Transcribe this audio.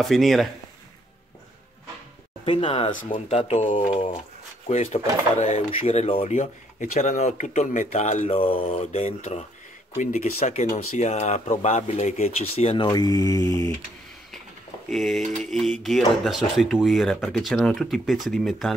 A finire. Appena smontato questo per fare uscire l'olio e c'erano tutto il metallo dentro, quindi chissà che non sia probabile che ci siano i gear da sostituire, perché c'erano tutti i pezzi di metallo.